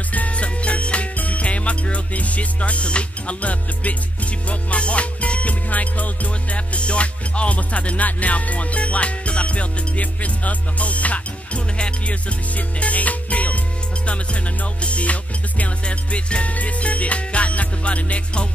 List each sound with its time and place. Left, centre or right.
0.1 s music: left